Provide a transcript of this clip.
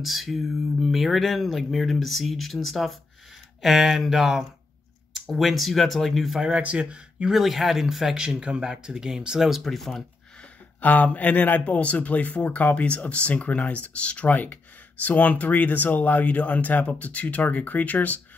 To Mirrodin, like Mirrodin Besieged and stuff. And once you got to like New Phyrexia, you really had Infection come back to the game. So that was pretty fun. And then I also play 4 copies of Synchronized Strike. So on 3, this will allow you to untap up to 2 target creatures.